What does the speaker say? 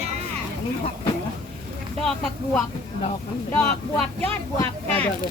อันนี้ผักอะไรวะ ดอกบักบวบ ดอกบวบยอดบวบค่ะ